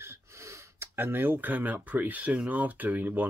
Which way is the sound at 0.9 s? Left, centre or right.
Right.